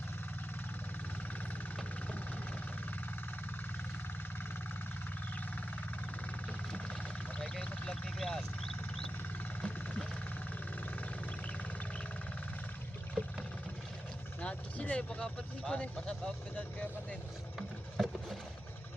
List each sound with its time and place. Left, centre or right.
7.3 s vehicle: left
9.6 s vehicle: left
14.4 s vehicle: left
15.2 s speech: centre
16.6 s vehicle: left
17.6 s a sound: centre